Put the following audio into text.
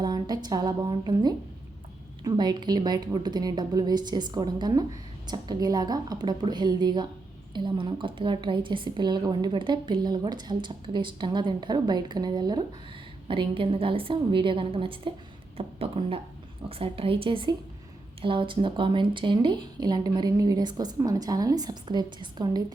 అంటే చాలా బాగుంటుంది. బయటకు వెళ్ళి బయట ఫుడ్ తినే డబ్బులు వేస్ట్ చేసుకోవడం కన్నా చక్కగా ఇలాగా అప్పుడప్పుడు హెల్తీగా ఇలా మనం కొత్తగా ట్రై చేసి పిల్లలకి వండి పెడితే పిల్లలు కూడా చాలా చక్కగా ఇష్టంగా తింటారు, బయటకు అనేది వెళ్ళరు. మరి ఇంకెందుకు ఆలస్యం, వీడియో కనుక నచ్చితే తప్పకుండా ఒకసారి ట్రై చేసి ఎలా వచ్చిందో కామెంట్ చేయండి. ఇలాంటి మరిన్ని వీడియోస్ కోసం మన ఛానల్ని సబ్స్క్రైబ్ చేసుకోండి.